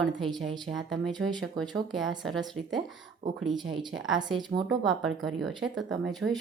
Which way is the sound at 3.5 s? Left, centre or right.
Centre.